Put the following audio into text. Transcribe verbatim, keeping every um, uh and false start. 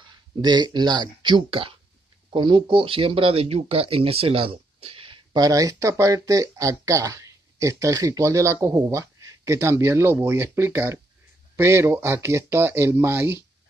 De la yuca. Conuco, siembra de yuca en ese lado. Para esta parte acá está el ritual de la cojoba, que también lo voy a explicar, pero aquí está el maíz.